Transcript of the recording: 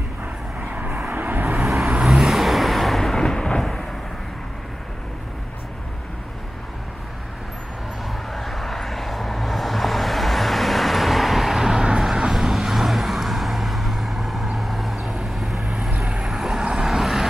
(no speech)